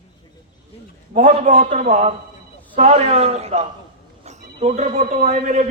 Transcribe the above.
بہت بہت دھنواد ساریاں دا۔ ٹوڈرپور توں آئے میرے۔